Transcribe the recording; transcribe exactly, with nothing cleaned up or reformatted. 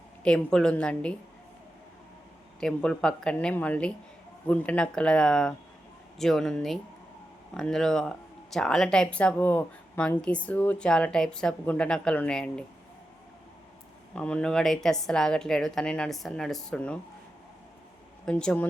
Temple ఉందండి. Temple పక్కనే మళ్ళీ గుంటనక్కల జోన్ ఉంది. అందులో చాలా types of monkeys, చాలా టైప్స్ ఆఫ్ గుంటనక్కలు ఉన్నాయండి. మా మున్నుగాడైతే అస్సలు ఆగట్లేడు, తనే నడుస్తాను నడుస్తుండు. కొంచెం.